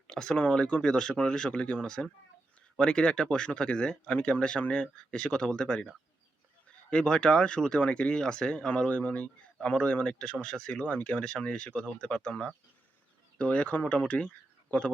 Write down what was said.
আসসালামু আলাইকুম প্রিয় দর্শক মণ্ডলী, সকলে কেমন আছেন? অনেকেরই একটা প্রশ্ন থাকে যে আমি ক্যামেরার সামনে এসে কথা বলতে পারি না। এই ভয়টা শুরুতে অনেকেরই আছে। আমারও এমন একটা সমস্যা ছিল। আমি ক্যামেরার সামনে এসে কথা বলতে পারতাম না। তো এখন মোটামুটি কথা।